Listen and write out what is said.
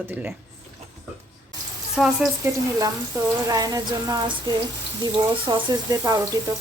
দিলে। সসেস কেটে নিলাম। তো রায়ানের জন্য আজকে দিব সসেস দিয়ে পাউরুটি। তো।